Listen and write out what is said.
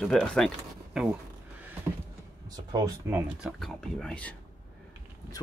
A bit, I think. Oh, I suppose, moment, that can't be right. It's